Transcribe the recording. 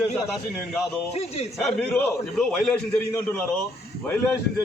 Authority నేను కాదు. మీరు ఇప్పుడు వైలేషన్ జరిగింది అంటున్నారు. వైలేషన్.